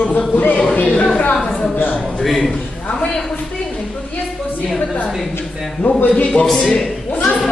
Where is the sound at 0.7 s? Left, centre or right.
Left.